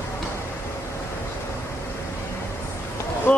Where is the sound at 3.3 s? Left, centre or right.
Left.